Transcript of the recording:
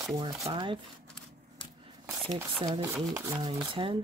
4, 5, 6, 7, 8, 9, 10.